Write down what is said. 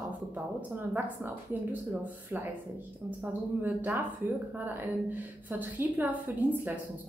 Aufgebaut, sondern wachsen auch hier in Düsseldorf fleißig. Und zwar suchen wir dafür gerade einen Vertriebler für Dienstleistungskunden.